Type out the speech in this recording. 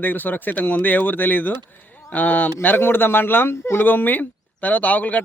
దగ్గర సురక్షితంగా ఉంది. ఏ ఊరు తెలియదు. మెరకముడిదాం మండలం పులిగొమ్మి, తర్వాత ఆకులకట్ట.